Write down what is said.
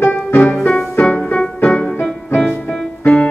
(no speech)